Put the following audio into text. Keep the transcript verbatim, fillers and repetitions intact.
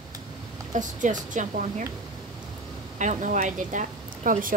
Let's just jump on here. I don't know why I did that. Probably show.